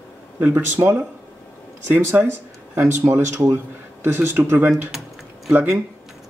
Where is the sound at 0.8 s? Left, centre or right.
Right.